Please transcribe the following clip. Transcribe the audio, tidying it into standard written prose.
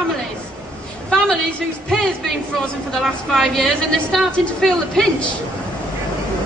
Families. Families whose pay has been frozen for the last 5 years and they're starting to feel the pinch.